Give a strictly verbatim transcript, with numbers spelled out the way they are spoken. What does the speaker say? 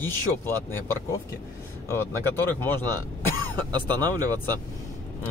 Еще платные парковки, вот, на которых можно останавливаться.